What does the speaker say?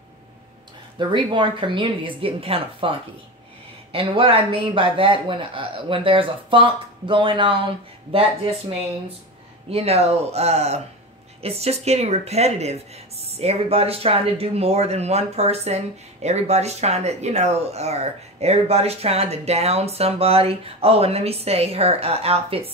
The Reborn community is getting kind of funky. And what I mean by that, when there's a funk going on, that just means, you know, it's just getting repetitive. Everybody's trying to do more than one person. Everybody's trying to, you know, or everybody's trying to down somebody. Oh, and let me say her outfit.